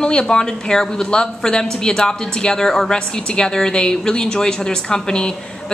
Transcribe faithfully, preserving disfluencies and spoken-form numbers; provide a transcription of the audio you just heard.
A bonded pair. We would love for them to be adopted together or rescued together. They really enjoy each other's company. But